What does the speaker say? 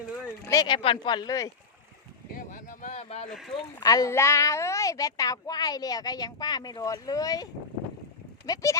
เลขไอ้ป่อนป่อนๆเลย แก้วอันมามาหลบซุ้ม อัลลาเอ้ยแบตตาควายแล้วก็ยังป้าไม่โดดเลย ไม่ปิด